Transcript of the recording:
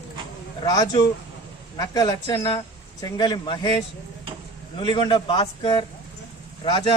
Raju, Nakka Lachanna, Chengali Mahesh, Nuligonda Bhaskar, Raja.